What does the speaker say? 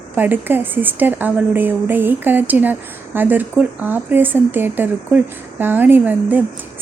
படுக்க சிஸ்டர் அவளுடைய உடையை கழற்றினாள். அதற்குள் ஆபரேஷன் தியேட்டருக்குள் ராணி வந்து.